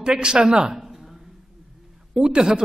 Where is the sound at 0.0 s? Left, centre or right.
Right.